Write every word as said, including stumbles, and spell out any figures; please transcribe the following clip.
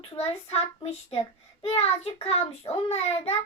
Kutuları satmıştık. Birazcık kalmış. Onlara da.